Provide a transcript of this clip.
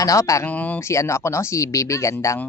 Ano, parang si ano ako, no, si Bibi Gandang.